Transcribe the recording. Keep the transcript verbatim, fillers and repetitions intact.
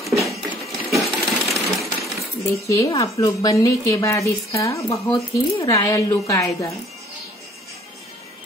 देखिए आप लोग, बनने के बाद इसका बहुत ही रॉयल लुक आएगा।